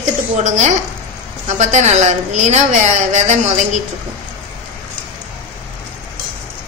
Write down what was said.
எடுத்துட்டு போடுங்க, அப்போ தான் நல்லாயிருக்கும். இல்லைன்னா விதை முதங்கிட்டு இருக்கும்.